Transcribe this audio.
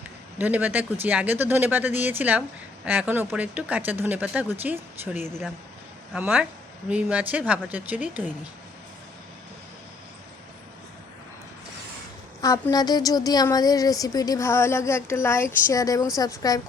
ধনেপাতা কুচি, আগে তো ধনেপাতা দিয়েছিলাম, আর এখন ওপরে একটু কাঁচা ধনেপাতা কুচি ছড়িয়ে দিলাম। আমার রুই মাছের ভাপা চচ্চড়ি তৈরি। আপনাদের যদি আমাদের রেসিপিটি ভালো লাগে, একটা লাইক, শেয়ার এবং সাবস্ক্রাইব।